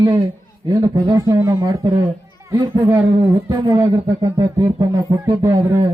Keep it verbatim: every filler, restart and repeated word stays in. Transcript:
ಏನು ಪ್ರದರ್ಶನವನ್ನ ಮಾಡ್ತಾರೋ, ತೀರ್ಪುಗಾರರು ಉತ್ತಮವಾಗಿರ್ತಕ್ಕಂಥ ತೀರ್ಪನ್ನ ಕೊಟ್ಟಿದ್ದೆ ಆದ್ರೆ.